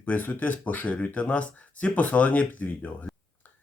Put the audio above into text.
Підписуйтесь, поширюйте нас. Всі посилання під відео.